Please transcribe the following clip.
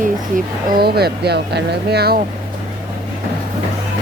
40โอ้แบบเดียวกันเลยไม่เอา